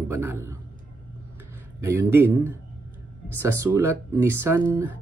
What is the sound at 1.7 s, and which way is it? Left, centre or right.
Speech, centre.